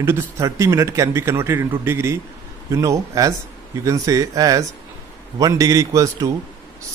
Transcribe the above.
Into this 30 minute can be converted into degree, you know, as you can say as 1 degree equals to